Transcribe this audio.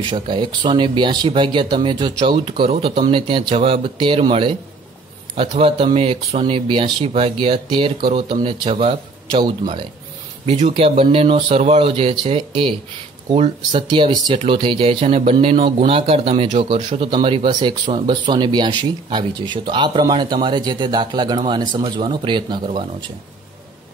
શકાય. 182 ભાગ્યા તમે જો 14 કરો તો તમને ત્યાં જવાબ 13 મળે, અથવા તમે 182 ભાગ્યા 13 કરો તમને જવાબ 14 મળે. બીજું કે આ બંનેનો સરવાળો જે છે એ કુલ 27 જેટલો થઈ જાય છે અને બંનેનો ગુણાકાર તમે જો કરશો તો તમારી પાસે 282 આવી જશે. તો આ પ્રમાણે તમારે જે તે દાખલા ગણવા અને સમજવાનો પ્રયત્ન કરવાનો છે.